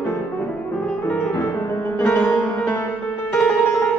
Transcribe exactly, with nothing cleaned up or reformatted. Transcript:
(no speech)